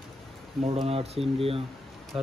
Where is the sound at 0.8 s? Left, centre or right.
Right.